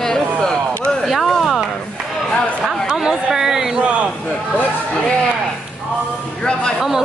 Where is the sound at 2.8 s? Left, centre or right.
Centre.